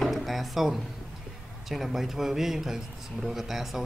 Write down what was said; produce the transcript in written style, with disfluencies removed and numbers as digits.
កតា0អញ្ចឹងដើម្បីធ្វើវាយើងត្រូវសម្រួលកតា0។